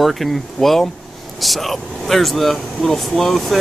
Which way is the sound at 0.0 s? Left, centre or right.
Centre.